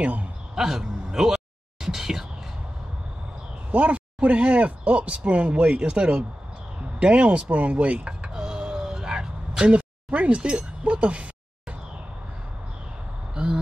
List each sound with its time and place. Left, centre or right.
0.0 s speech: right
0.6 s speech: centre
1.8 s a sound: centre
3.7 s speech: right
7.0 s a sound: right
13.3 s speech: right